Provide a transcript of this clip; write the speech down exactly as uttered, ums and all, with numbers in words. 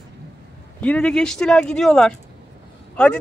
Yine de geçtiler, gidiyorlar. Hadi.